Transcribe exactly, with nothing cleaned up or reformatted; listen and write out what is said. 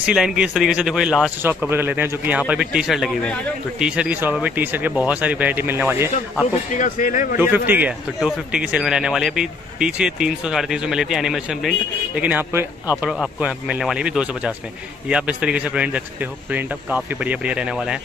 इसी लाइन की इस तरीके से देखो ये last shop cover कर लेते हैं, जो कि यहाँ पर भी टी शर्ट लगी हुई है। तो टी शर्ट की शॉप है, टी शर्ट के बहुत सारी वैरायटी मिलने वाली है आपको। का सेल है, टू फिफ्टी की है, तो टू फिफ्टी की सेल में रहने वाली है। अभी पीछे तीन सौ साढ़े तीन सौ मिली थी एनिमेशन प्रिंट, लेकिन यहाँ पे आप आपको यहाँ पे मिलने वाली है अभी दो सौ पचास में। ये आप इस तरीके से प्रिंट देख सकते हो, प्रिंट अब काफ़ी बढ़िया बढ़िया रहने वाला है।